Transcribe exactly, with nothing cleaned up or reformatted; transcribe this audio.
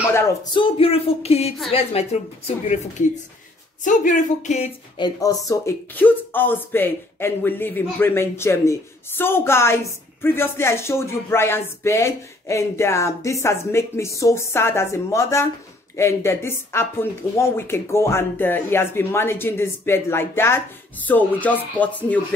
Mother of two beautiful kids. Where's my two, two beautiful kids? Two beautiful kids and also a cute husband, and we live in Bremen, Germany. So guys, previously I showed you Brian's bed, and uh, this has made me so sad as a mother. And uh, this happened one week ago, and uh, he has been managing this bed like that. So we just bought new bed.